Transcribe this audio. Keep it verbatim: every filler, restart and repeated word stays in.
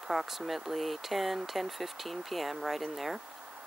Approximately ten, ten fifteen p m, right in there.